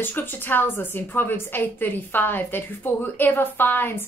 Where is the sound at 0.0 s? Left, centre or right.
Left.